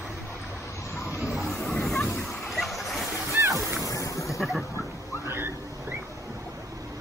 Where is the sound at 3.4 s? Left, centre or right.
Right.